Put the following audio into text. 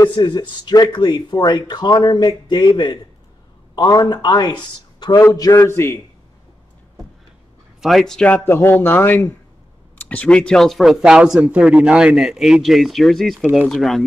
This is strictly for a Connor McDavid on ice pro jersey. Fight strap, the whole nine. This retails for $1,039 at AJ's Jerseys for those that are on